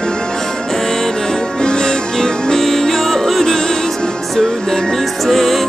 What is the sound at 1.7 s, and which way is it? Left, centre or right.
Music, left.